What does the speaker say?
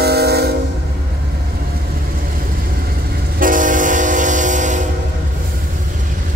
(no speech)